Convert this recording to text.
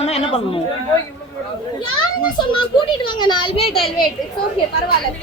என்ன பண்ணணும்? யாருங்க சொன்னா? கூட்டிட்டு வாங்க. நான் I'll wait, I'll wait. It's okay, பரவாயில்ல.